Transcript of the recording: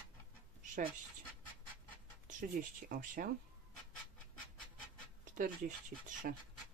6, 38, 43.